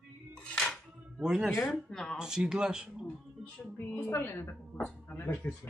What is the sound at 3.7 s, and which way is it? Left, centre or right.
A woman's voice, left.